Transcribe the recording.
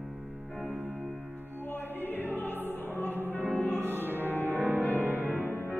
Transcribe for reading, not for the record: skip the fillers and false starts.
Tuo hiljaisuus.